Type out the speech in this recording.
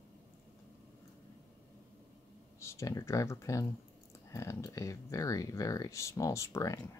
Standard driver pin, and a very, very small spring.